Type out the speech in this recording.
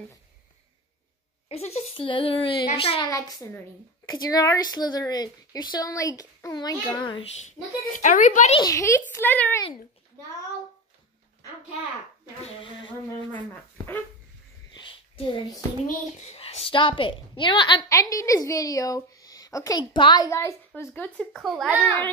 You're such a Slytherin. That's why I like Slytherin. Because you're already Slytherin. You're so like, oh my gosh. Look at this. Everybody hates Slytherin. No. I don't care. Dude, are you kidding me? Stop it. You know what? I'm ending this video. Okay, bye guys. It was good to collaborate.